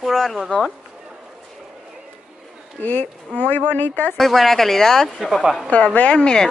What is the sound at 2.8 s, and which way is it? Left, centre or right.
Speech, left.